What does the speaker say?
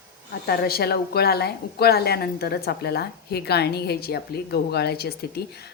आता रशाला उकळ आलाय. उकळ आल्यानंतरच आपल्याला हे गाळणी घ्यायची, आपली गहू गाळायची असते ती.